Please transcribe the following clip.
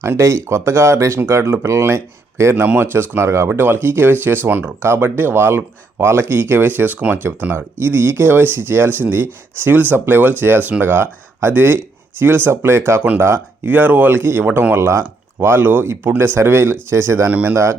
అంటే కొత్తగా రేషన్ కార్డులు పిల్లల్ని పేరు నమోదు చేసుకున్నారు కాబట్టి వాళ్ళకి ఈకేవైసీ చేసి ఉండరు కాబట్టి వాళ్ళకి ఈకేవైసీ చేసుకోమని చెప్తున్నారు. ఇది ఈకేవైసీ చేయాల్సింది సివిల్ సప్లై వాళ్ళు చేయాల్సి ఉండగా అది సివిల్ సప్లై కాకుండా విఆర్ఓ వాళ్ళకి ఇవ్వటం వల్ల వాళ్ళు ఇప్పుడుండే సర్వే చేసే దాని మీద.